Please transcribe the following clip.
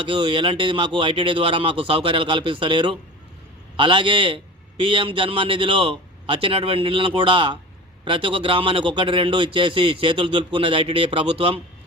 ఎలాంటిది మాకు ఐటీడీఏ ద్వారా మాకు సౌకర్యాలు కల్పిస్తలేరు. అలాగే పిఎం జన్మనిధిలో వచ్చినటువంటి నిధులను కూడా ప్రతి ఒక్క గ్రామానికి 1-2 ఇచ్చేసి చేతులు దులుపుకున్నది ఐటీడీఏ ప్రభుత్వం.